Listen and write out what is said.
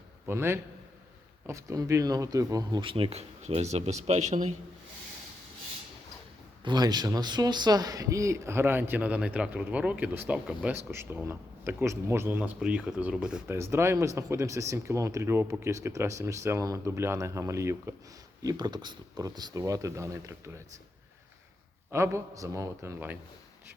Панель автомобільного типу, глушник весь забезпечений. Два інші насоса і гарантія на даний трактор 2 роки, доставка безкоштовна. Також можна у нас приїхати зробити тест-драйв. Ми знаходимося 7 км Львова по Київській трасі між селами Дубляни, Гамаліївка і протестувати даний тракторець. Або замовити онлайн.